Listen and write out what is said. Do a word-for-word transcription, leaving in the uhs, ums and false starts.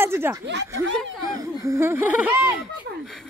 Chucha.